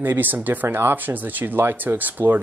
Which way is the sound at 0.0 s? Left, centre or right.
Right.